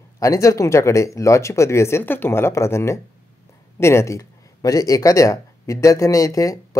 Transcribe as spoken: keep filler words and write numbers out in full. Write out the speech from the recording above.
आणि जर तुमच्याकडे लॉची पदवी असेल तर तुम्हाला प्राधान्य देण्यात येईल. म्हणजे एखाद्या विद्यार्थ्याने इथे.